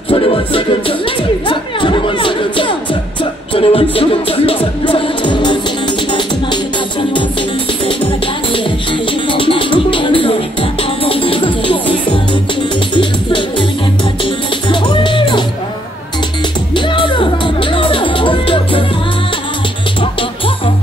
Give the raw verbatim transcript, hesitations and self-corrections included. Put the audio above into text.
twenty-one seconds, twenty-one seconds, twenty-one seconds. Louder, louder.